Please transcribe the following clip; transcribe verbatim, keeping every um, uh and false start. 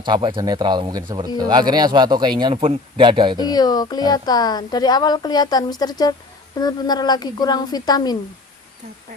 Capek dan netral mungkin seperti itu. Iya. Akhirnya suatu keinginan pun tidak ada itu. Iya, kelihatan. Dari awal kelihatan Mister Jack benar-benar lagi kurang vitamin. Capek.